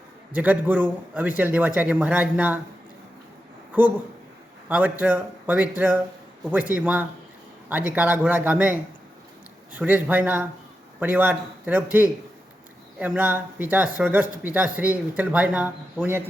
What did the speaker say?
જગતગુરુ અવિચલ દેવાચાર્ય મહારાજના ખૂબ પવિત્ર પવિત્ર ઉપસ્થિતિમાં આજે કાળાઘોડા ગામે સુરેશભાઈના પરિવાર તરફથી એમના પિતા સ્વર્ગસ્થ પિતા શ્રી વિઠ્ઠલભાઈના પુણ્ય.